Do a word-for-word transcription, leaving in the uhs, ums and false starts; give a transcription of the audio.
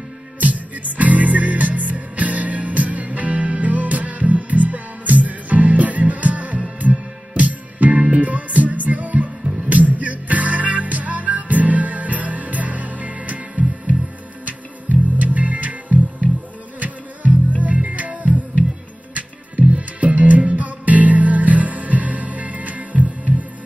It's easier said than done. No matter whose promises you dream of. Go search the world, you couldn't find a better love. No, no, no, no, no. A better love.